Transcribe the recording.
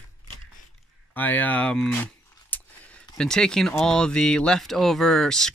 I been taking all the leftover